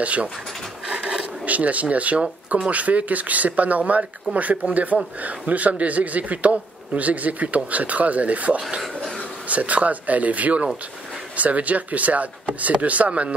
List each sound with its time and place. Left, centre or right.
0.0 s speech: right
0.8 s a sound: right
1.4 s speech: right